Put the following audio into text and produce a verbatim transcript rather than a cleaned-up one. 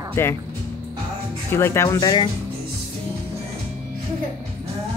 There. Do you like that one better?